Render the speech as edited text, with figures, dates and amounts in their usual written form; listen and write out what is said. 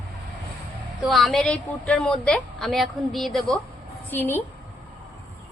তো আমের এই পুরটার মধ্যে আমি এখন দিয়ে দেব চিনি।